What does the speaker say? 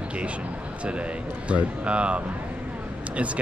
Today. Right. It's